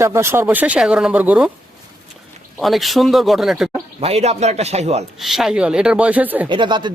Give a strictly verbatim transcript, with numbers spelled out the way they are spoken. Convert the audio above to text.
আপনার সর্বশেষ এগারো নম্বর গরু, অনেক সুন্দর গঠন একটা। ভাই, এটা আপনার একটা শাহিওয়াল। শাহিওয়াল। এটার বয়স হয়েছে? এটা দাঁতে।